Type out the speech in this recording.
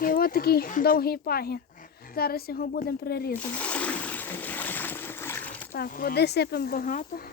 І от такий довгий пагін. Зараз його будемо прирізати. Так, води сипемо багато.